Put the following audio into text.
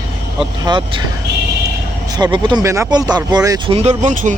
অর্থাৎ সর্বপ্রথম বেনাপোল, তারপরে সুন্দরবন।